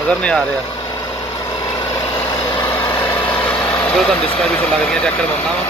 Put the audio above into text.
نظر نہیں آ رہیا۔ اندروں تہانوں ڈسکاں وی لگدیاں چیک کرواؤنا وا۔